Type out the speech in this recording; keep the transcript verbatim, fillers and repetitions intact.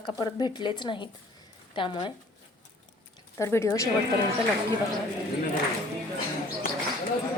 का परत भेटलेच नाहीत त्यामुळे. तर व्हिडिओ शेवटपर्यंत नक्की बघा.